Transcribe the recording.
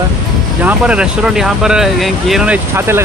यहाँ पर रेस्टोरेंट, यहाँ पर ये इन्होंने छाते लगा।